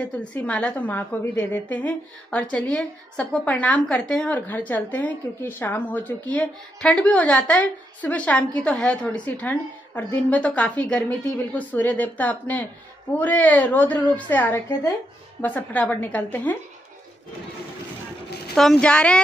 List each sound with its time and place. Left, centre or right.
0.3 s a woman's voice: centre
3.9 s speech: centre
4.3 s a woman's voice: left
18.5 s a woman's voice: centre